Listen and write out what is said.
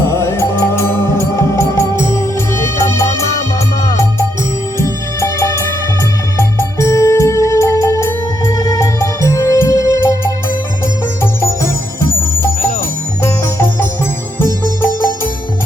মা। এইটা মামা মামা। হ্যালো।